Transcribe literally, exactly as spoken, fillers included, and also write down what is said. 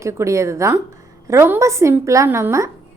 கூடியது தான். ரொம்ப சிம்பிளாக நம்ம.